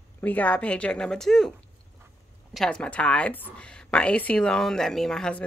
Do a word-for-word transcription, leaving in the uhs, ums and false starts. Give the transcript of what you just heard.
We got paycheck number two, which has my tithes, my A C loan that me and my husband